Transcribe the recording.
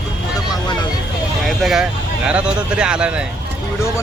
मोदक मागवायला लागले. नाही तर काय, घरात होता तरी आला नाही. व्हिडिओ.